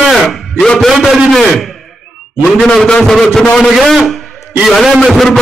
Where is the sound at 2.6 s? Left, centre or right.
Centre.